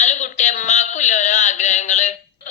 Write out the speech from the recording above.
കുട്ടി അമ്മാക്കില്ല ഓരോ ആഗ്രഹങ്ങള്.